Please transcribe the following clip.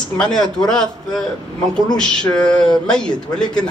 معناها تراث ما نقولوش ميت، ولكن.